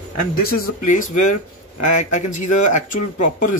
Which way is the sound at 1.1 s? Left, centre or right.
Left.